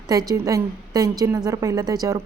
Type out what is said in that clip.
त्यांची नजर पहिला त्याच्यावर.